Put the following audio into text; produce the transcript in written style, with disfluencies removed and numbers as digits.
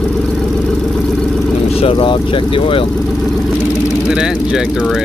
I'm gonna shut it off, check the oil. Look at that injector.